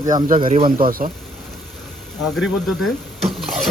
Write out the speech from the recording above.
ते आमच्या घरी बनतो असं. आगरी पद्धत आहे.